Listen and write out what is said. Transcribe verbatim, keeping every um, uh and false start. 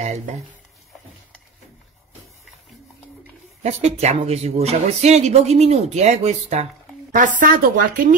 Elbe. E aspettiamo che si cuocia, questione di pochi minuti, eh, questa. Passato qualche minuto.